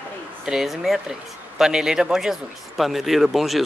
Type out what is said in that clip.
1363. Paneleira Bom Jesus. Paneleira Bom Jesus.